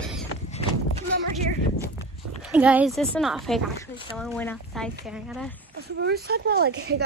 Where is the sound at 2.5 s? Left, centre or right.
Centre.